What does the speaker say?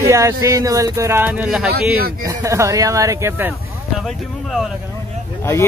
यासीन वल कुरानुल हकीम। और ये हमारे कैप्टन। ये।